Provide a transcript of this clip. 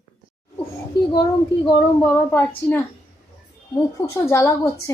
উফ, কি গরম কি গরম বাবা, পারছি না, মুখ ফুক সব জ্বালা করছে।